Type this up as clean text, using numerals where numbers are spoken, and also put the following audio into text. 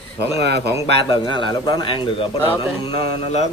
Khoảng 3 tuần á là lúc đó nó ăn được rồi, bắt đầu nó lớn.